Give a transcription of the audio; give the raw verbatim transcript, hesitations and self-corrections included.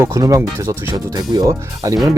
그늘막 밑에서 드셔도 되고요. 아니면.